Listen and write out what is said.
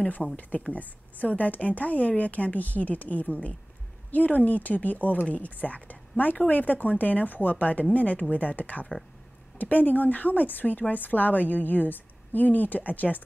Uniform thickness so that entire area can be heated evenly. You don't need to be overly exact. Microwave the container for about a minute without the cover. Depending on how much sweet rice flour you use, you need to adjust.